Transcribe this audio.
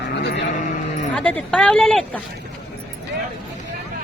आदत आहेत. पळवलेले आहेत का?